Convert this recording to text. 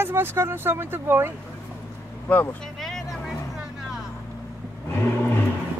Mas meus cornos não são muito bons, hein? Vamos.